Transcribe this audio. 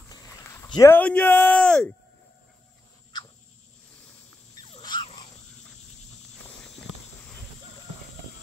Junior!